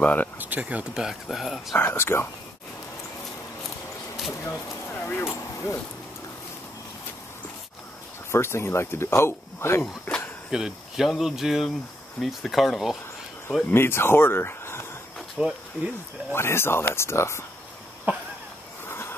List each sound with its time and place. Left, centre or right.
0.0 s speech: left
0.4 s speech: centre
1.0 s speech: centre
1.8 s speech: left
4.4 s speech: left
8.3 s speech: left
10.5 s speech: centre
13.7 s speech: left
15.4 s speech: centre
16.3 s speech: left
18.9 s a sound: left